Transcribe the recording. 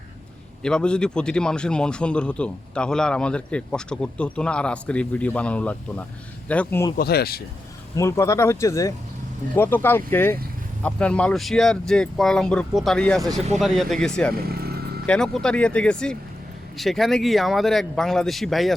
এভাবে যদি প্রতিটি মানুষের মন সুন্দর হতো তাহলে আর আমাদেরকে কষ্ট করতে হতো না, আর আজকের এই ভিডিও বানানো লাগতো না। যাই হোক, মূল কথায় আসছে। মূল কথাটা হচ্ছে যে গতকালকে আপনার মালয়েশিয়ার যে কুয়ালালামপুরের কোতারায়া আছে, সে কোতারিয়াতে গেছি আমি। কেন কোতারিয়াতে গেছি? সেখানে গিয়ে আমাদের এক বাংলাদেশি ভাই।